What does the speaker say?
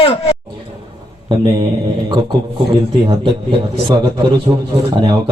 એમને ખૂબ ખૂબ ખૂબ દિલથી હાર્દિક સ્વાગત કરું છું અને આવકાર.